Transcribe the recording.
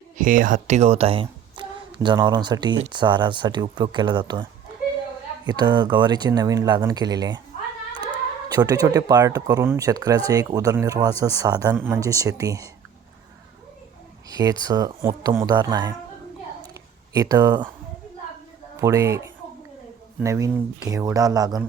हे हत्ती गवत आहे. जनावरांसाठी चारासाठी उपयोग केला जातो. इथं गवारीची नवीन लागण केलेली आहे. छोटे छोटे पार्ट करून शेतकऱ्याचे एक उदरनिर्वाहाचं साधन म्हणजे शेती हेच उत्तम उदाहरण आहे. इथं पुढे नवीन घेवडा लागण.